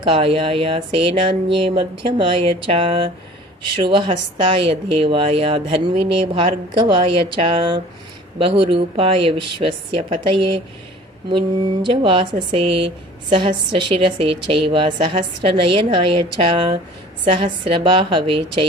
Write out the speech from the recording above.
कायाय सेनान्ये मध्यमाय च श्रुवहस्ताय देवाय धन्विने भार्गवाय च बहुरूपाय विश्वस्य पतये मुञ्जवाससे सहस्रशिरसे चैव सहस्रनयनाय च सहस्रबाहवे।